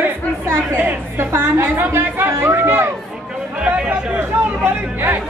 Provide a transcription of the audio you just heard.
First and second. Stefan has to beat Sky twice. Back up your shoulder, buddy.